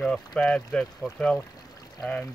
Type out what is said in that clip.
Stay at that hotel and